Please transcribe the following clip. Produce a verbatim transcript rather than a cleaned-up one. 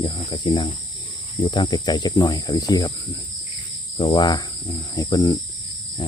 เดี๋ยวเราก็สินั่ง อยู่ทางไกลๆจักหน่อยครับพี่ซี่ครับ เพื่อว่าอืมให้เพิ่น